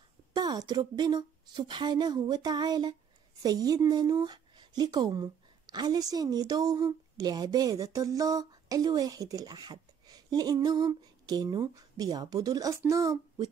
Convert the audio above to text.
بعت ربنا سبحانه وتعالى سيدنا نوح لقومه علشان يدعوهم لعبادة الله الواحد الأحد، لأنهم كانوا بيعبدوا الأصنام.